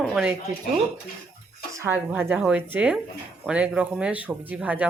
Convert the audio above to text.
অনেক কিছু শাক ভাজা হয়েছে, অনেক রকমের সবজি ভাজা।